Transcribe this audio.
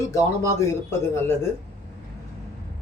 கவனமாக இருப்பது நல்லது.